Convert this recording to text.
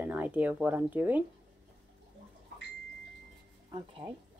An idea of what I'm doing. Okay.